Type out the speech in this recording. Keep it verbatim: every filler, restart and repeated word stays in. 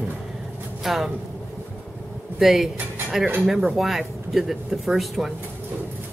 Um, they, I don't remember why I did it, the first one.